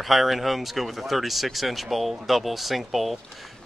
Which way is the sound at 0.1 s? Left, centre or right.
Centre.